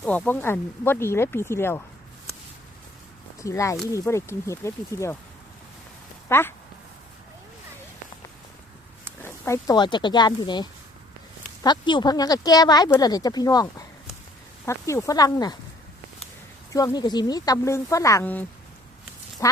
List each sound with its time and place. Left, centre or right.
0.0 s speech: centre
3.4 s speech: centre
6.2 s speech: centre
9.2 s speech: centre
16.7 s speech: centre